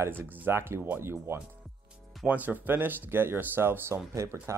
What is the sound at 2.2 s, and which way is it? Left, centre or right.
Speech, right.